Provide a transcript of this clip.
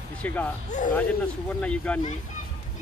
దిశగా రాజన్న సువర్ణ యుగాన్ని.